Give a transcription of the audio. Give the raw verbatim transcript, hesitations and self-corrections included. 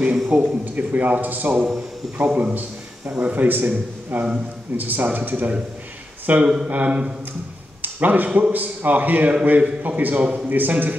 Important if we are to solve the problems that we're facing um, in society today. So um, Radish Books are here with copies of The Ascent of